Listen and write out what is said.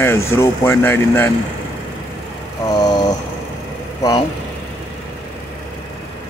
0.99 pound.